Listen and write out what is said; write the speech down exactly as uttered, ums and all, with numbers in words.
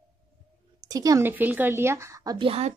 ठीक है, हमने फिल कर लिया। अब यहाँ।